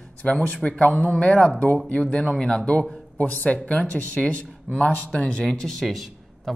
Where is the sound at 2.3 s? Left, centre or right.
Centre.